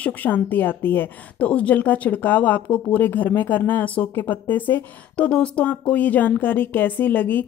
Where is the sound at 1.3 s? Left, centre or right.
Left.